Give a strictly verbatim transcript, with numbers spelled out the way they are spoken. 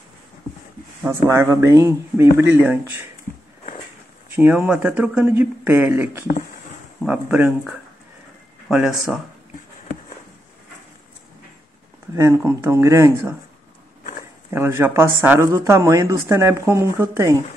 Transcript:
Umas larvas bem, bem brilhantes. Tinha uma até trocando de pele aqui. Uma branca. Olha só. Tá vendo como tão grandes, ó? Elas já passaram do tamanho dos teneb comum que eu tenho.